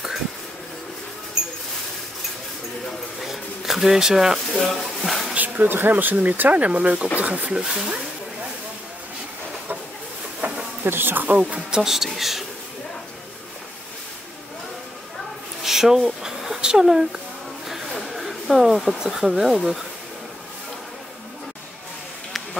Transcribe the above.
Ik ga deze spullen toch helemaal zin om je tuin helemaal leuk op te gaan fluffen. Dit is toch ook fantastisch. Zo, zo leuk. Oh, wat geweldig.